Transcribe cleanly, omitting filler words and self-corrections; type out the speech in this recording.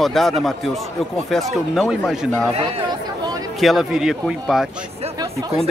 Rodada, Matheus, eu confesso que eu não imaginava que ela viria com empate e com